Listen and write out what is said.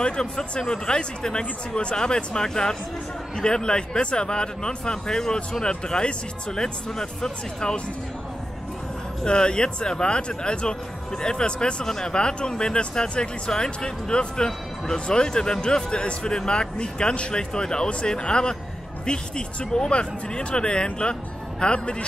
Heute um 14:30 Uhr, denn dann gibt es die US-Arbeitsmarktdaten. Die werden leicht besser erwartet. Non-Farm Payrolls 130, zuletzt 140.000 jetzt erwartet. Also mit etwas besseren Erwartungen. Wenn das tatsächlich so eintreten dürfte oder sollte, dann dürfte es für den Markt nicht ganz schlecht heute aussehen. Aber wichtig zu beobachten für die Intraday-Händler haben wir die